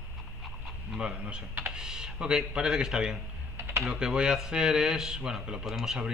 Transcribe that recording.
Vale, no sé. Ok, parece que está bien. Lo que voy a hacer es, bueno, que lo podemos abrir.